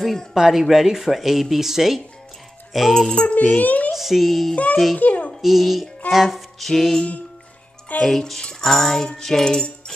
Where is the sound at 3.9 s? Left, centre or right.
Centre.